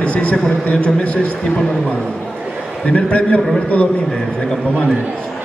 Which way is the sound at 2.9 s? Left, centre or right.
Left.